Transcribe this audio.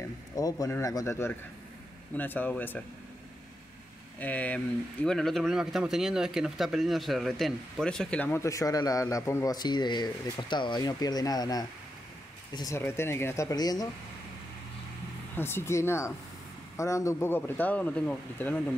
O poner una contratuerca. Una de esas dos voy a hacer. Y bueno, el otro problema que estamos teniendo es que nos está perdiendo ese retén. Por eso es que la moto yo ahora la pongo así de costado. Ahí no pierde nada, nada. Es ese retén el que nos está perdiendo. Así que nada. Ahora ando un poco apretado, no tengo literalmente un